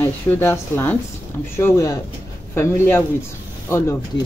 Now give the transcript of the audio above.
My shoulder slants. I'm sure we are familiar with all of this.